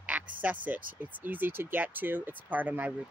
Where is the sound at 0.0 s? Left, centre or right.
Centre.